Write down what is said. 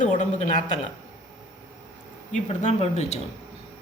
உடம்புக்கு நாத்தங்க. இப்படி தான் போட்டு வச்சுக்கணும்.